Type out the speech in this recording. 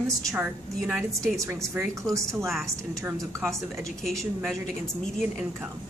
In this chart, the United States ranks very close to last in terms of cost of education measured against median income.